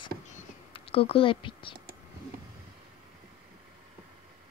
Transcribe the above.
Google Epic.